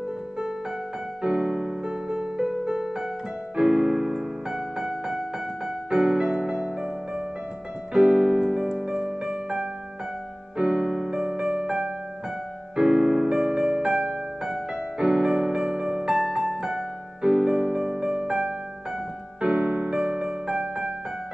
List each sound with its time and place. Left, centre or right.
1.2 s music: centre
3.5 s keyboard: centre
5.9 s music: centre
7.9 s music: centre
10.6 s keyboard: centre
12.7 s music: centre